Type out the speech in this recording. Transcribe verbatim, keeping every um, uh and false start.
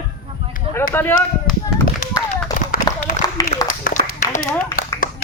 এটা তালি হোক। হ্যাঁ।